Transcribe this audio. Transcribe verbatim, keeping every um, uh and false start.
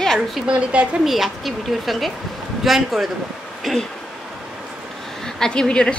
আর রসিক বাঙালিতে আছে, আমি আজকে ভিডিওর সঙ্গে জয়েন করে দেবো। আজকে ভিডিওটা।